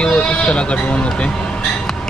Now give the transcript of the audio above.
वो इस तरह का ड्रोन होते हैं।